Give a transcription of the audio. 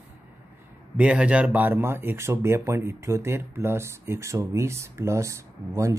2012માં 102.78 plus 120 plus 1.